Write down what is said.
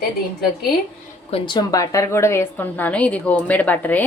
దీంట్లోకి కొంచెం బటర్ కూడా వేసుకుంటున్నాను. ఇది హోమ్ మేడ్ బటరే.